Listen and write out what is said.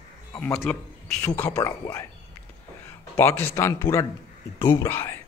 मतलब सूखा पड़ा हुआ है। पाकिस्तान पूरा डूब रहा है।